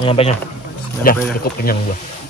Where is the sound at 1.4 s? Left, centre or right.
Left.